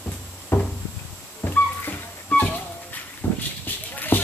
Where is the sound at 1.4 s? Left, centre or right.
Left.